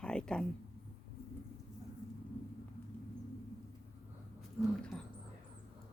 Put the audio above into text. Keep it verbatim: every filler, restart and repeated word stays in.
ขายกัน นี่ค่ะ